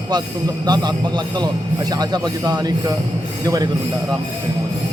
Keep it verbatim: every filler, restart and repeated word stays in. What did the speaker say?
तुमकां सदांच हातपाक लागतलो अशें आशा बाळगिता आनीक देव बरें करूं म्हणटा. रामकृष्ण.